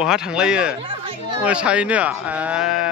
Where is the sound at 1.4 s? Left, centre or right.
Centre.